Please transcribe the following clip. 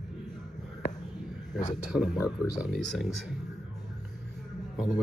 There's a ton of markers on these things. All the way.